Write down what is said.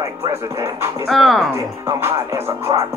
President. It's evident I'm hot as a crock.